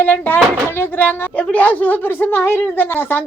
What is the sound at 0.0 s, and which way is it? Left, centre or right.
A woman's voice, left.